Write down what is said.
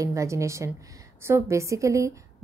Invagination. So basically,